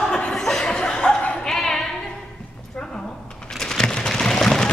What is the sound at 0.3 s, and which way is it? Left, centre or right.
Chuckle, centre.